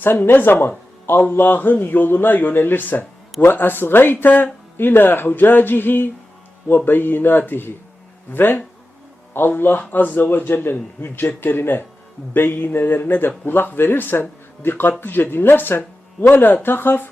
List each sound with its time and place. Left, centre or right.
0.0 s speech: left